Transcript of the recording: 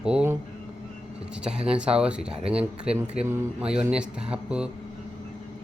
Saya cecah dengan saus, cecah dengan krim-krim mayones tak apa.